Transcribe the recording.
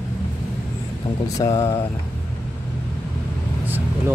Tungkol sa ano, sa